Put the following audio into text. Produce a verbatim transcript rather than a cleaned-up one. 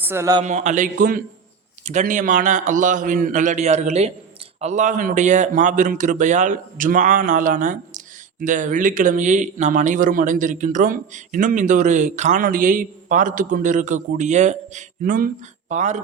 அஸ்ஸலாமு அலைக்கும். கண்ணியமான அல்லாஹ்வின் நல்லடியார்களே, அல்லாஹ்வினுடைய மாபெரும் கிருபையால் ஜும்ஆ நாளான இந்த வெள்ளிக்கிழமையை நாம் அனைவரும் அடைந்திருக்கின்றோம். இன்னும் இந்த ஒரு காணொளியை பார்த்து கொண்டிருக்கக்கூடிய, இன்னும் பார்.